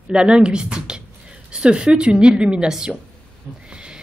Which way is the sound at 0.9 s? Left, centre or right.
Centre.